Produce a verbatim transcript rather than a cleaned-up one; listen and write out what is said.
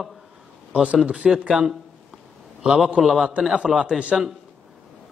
Oo sana dugsiyeedkan laba kun labaatan iyo afar labaatan iyo shan.